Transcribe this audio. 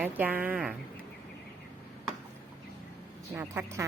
แล้วจ้า มาทักทา